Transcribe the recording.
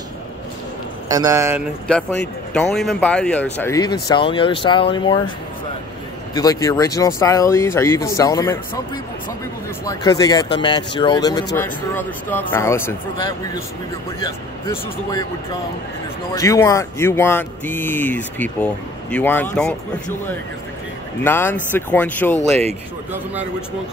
And then definitely don't even buy the other style. Are you even selling the other style anymore? Do like the original style of these? Are you even selling them? Some people just like because they got the match your old inventory. Match their other stuff. So Now listen. For that we do. But yes, this is the way it would come, and there's no. Do you want these people? You want don't sequential leg is the key. Non-sequential leg. So it doesn't matter which one.